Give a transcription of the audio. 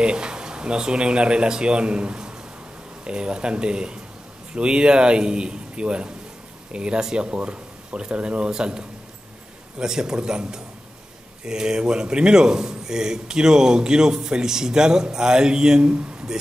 Nos une una relación bastante fluida y bueno, gracias por estar de nuevo en Salto. Gracias por tanto. Bueno, primero quiero felicitar a alguien de